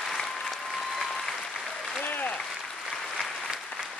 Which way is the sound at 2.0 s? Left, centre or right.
Left.